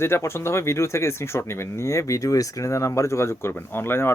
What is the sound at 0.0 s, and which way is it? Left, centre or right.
Speech, left.